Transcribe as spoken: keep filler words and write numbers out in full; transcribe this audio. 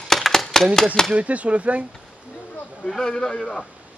T'as mis ta sécurité sur le flingue? Il est là, il est là, il est là.